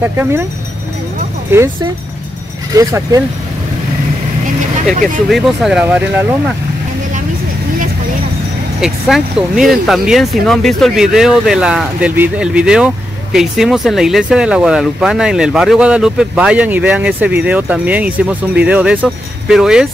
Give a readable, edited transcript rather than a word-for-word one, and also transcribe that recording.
Acá, miren. Ese es aquel. El que subimos a grabar en la loma. El de las mil escaleras. Exacto, miren también si no han visto el video el video que hicimos en la iglesia de la Guadalupana, en el barrio Guadalupe, vayan y vean ese video también, hicimos un video de eso, pero es